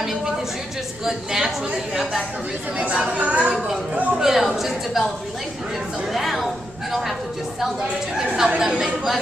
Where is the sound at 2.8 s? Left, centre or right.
Right.